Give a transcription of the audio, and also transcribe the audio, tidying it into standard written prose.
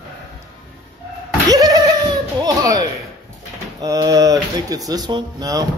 Yeah, boy! I think it's this one? No.